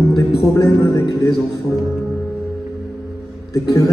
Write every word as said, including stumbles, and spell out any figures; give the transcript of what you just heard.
Des problèmes avec les enfants, des querelles.